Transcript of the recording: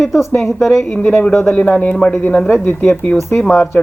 ಇತ್ತು ಸ್ನೇಹಿತರೆ, ಇಂದಿನ ವಿಡಿಯೋದಲ್ಲಿ ನಾನು ಏನು ಮಾಡಿದ್ದೀನಿ ಅಂದರೆ, ದ್ವಿತೀಯ PUC March.